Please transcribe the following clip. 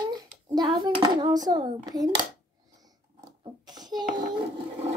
The oven can also open. Okay.